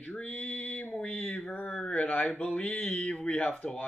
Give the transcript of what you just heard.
Dreamweaver, and I believe we have to watch.